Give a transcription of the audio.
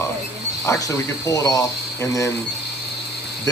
Actually, we could pull it off and then.